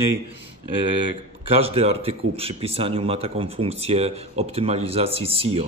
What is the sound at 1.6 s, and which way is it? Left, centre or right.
Speech, right.